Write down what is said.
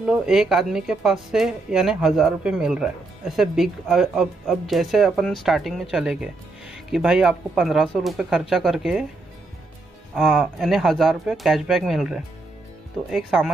लो एक आदमी के पास से यानी 1000 रुपये मिल रहा है। ऐसे बिग अब जैसे अपन स्टार्टिंग में चले गए कि भाई आपको 1500 रुपये खर्चा करके यानी 1000 रुपये कैशबैक मिल रहे हैं, तो एक सामान्य।